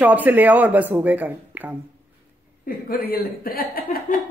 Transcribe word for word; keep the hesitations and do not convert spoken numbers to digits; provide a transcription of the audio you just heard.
Shop से ले आओ और बस हो गए काम। मेरे को रियल लगता है।